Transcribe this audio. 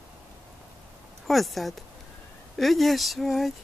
Hozzád. Ügyes vagy.